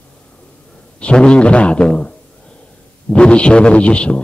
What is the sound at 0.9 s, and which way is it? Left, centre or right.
A man's voice, left.